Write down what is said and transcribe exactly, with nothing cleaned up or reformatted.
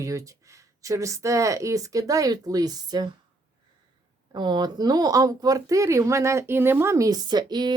Через те і скидають листя. От. Ну, а в квартирі в мене і нема місця, і